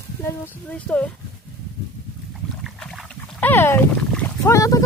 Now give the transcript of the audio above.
Ledwo co tutaj stoję. Ej! Fajna taka.